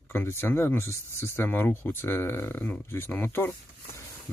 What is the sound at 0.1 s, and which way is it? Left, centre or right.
Speech, left.